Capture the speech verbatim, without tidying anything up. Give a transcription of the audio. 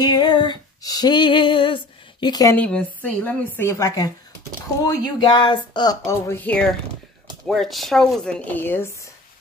Here she is. You can't even see. Let me see if I can pull you guys up over here where Chosen is.